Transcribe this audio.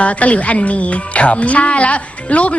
ตะหลิวแอนนี ครับ ใช่แล้วรูป